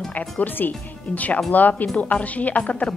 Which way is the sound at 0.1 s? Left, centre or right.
Left.